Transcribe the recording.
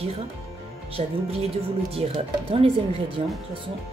J'avais oublié de vous le dire dans les ingrédients. De toute façon,